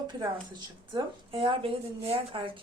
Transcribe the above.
Prensi çıktı. Eğer beni dinleyen erkek